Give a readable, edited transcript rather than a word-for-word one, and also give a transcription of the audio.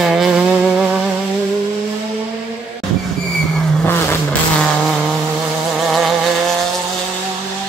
(no speech)